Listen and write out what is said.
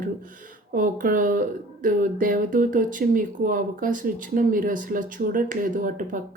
ఒక దేవదూత వచ్చి మీకు అవకాశం ఇచ్చినా మీరు అసలు చూడట్లేదు అటు పక్క.